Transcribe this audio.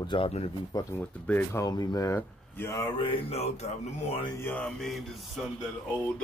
Job interview fucking with the big homie, man. You already know, top of the morning, you know what I mean? This is something that the old